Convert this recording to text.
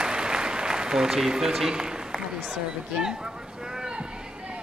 40-30. Hadi serve again.